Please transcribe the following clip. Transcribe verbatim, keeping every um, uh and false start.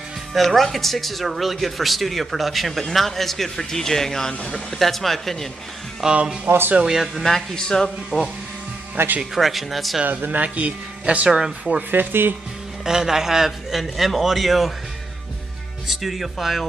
Now the Rocket sixes are really good for studio production, but not as good for DJing on, but that's my opinion. Um, also, we have the Mackie sub, well, actually, correction, that's uh, the Mackie S R M four fifty, and I have an M-Audio Studiophile.